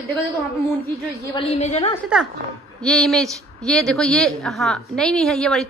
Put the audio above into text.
देखो देखो वहाँ पे मून की जो ये वाली इमेज है ना सीता, ये इमेज, ये देखो, ये हाँ नहीं नहीं है ये वाली।